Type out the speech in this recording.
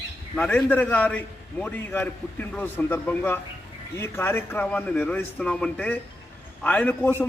నరేంద్ర గారి మోడీ గారి పుట్టినరోజు సందర్భంగా ఈ కార్యక్రమాన్ని నిర్వహిస్తున్నామంటే ఆయన కోసం.